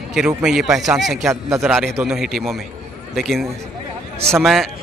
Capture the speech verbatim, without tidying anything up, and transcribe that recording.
के रूप में ये पहचान संख्या नजर आ रही है दोनों ही टीमों में, लेकिन समय।